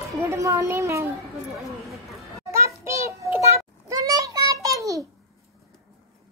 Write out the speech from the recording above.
Good morning ma'am. Good morning बेटा। Copy किताब तो नहीं काटेगी।